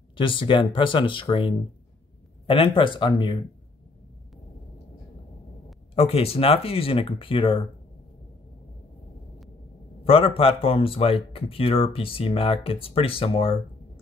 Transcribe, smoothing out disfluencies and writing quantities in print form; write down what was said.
Just again, press on the screen and then press unmute. Okay, so now if you're using a computer, for other platforms like computer, PC, Mac, it's pretty similar.